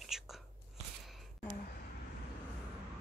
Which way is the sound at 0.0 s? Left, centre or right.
Centre.